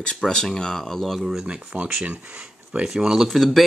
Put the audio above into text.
Expressing a logarithmic function. But if you want to look for the base,